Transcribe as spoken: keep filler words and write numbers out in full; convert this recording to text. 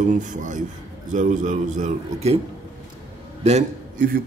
five zero zero zero. Okay, then if you